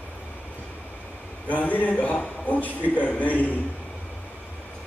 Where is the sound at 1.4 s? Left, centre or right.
Left.